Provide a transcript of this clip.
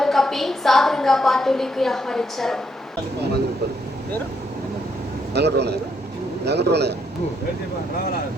కప్పి సాదరంగా పార్టీలోకి ఆహ్వానించారు. వెంకటరమణయ్య. వెంకటరమణయ్య.